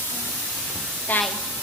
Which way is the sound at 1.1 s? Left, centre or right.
Left.